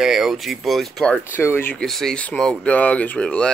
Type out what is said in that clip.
Okay, OG Bullies Part 2. As you can see, Smoke Dog is relaxed.